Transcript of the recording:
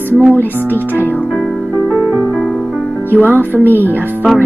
Smallest detail. You are for me a foreign.